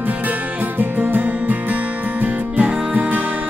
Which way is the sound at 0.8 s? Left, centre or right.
Right.